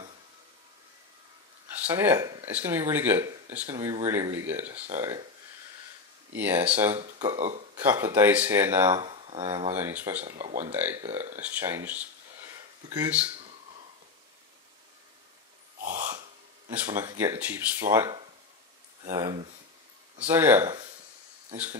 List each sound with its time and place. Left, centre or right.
1.9 s speech: centre
6.3 s speech: centre
7.0 s speech: right
7.7 s speech: centre
9.0 s speech: right
9.8 s speech: centre
10.7 s speech: centre
11.4 s a sound: centre; by 13.6 s right
15.8 s a sound: right
16.7 s speech: centre